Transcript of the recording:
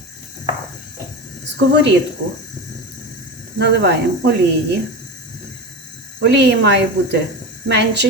В сковорідку наливаємо олії. Олії має бути менше,